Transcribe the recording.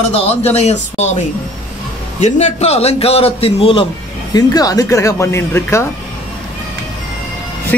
ஆஞ்சநேய சுவாமி எண்ணற்ற அலங்காரத்தின் மூலம் இங்கு அனுகிரகம் பண்ணிருக்கார். ஸ்ரீ.